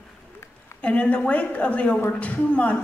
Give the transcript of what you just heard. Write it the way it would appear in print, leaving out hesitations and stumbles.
And in the wake of the over 2 months